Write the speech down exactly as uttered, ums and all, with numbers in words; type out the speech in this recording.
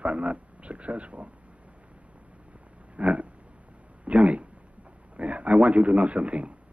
I'm not successful. Uh, Johnny, Yeah. I want you to know something.